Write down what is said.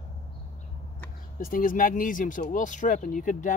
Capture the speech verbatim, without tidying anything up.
This thing is magnesium, so it will strip and you could damage.